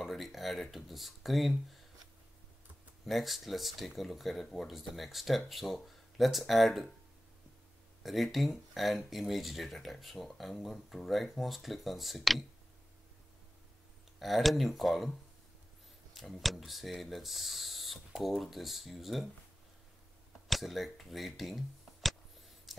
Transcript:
Already added to the screen. Next, let's take a look at it. What is the next step? So let's add rating and image data type. So I'm going to right mouse click on city, add a new column. I'm going to say let's score this user, select rating.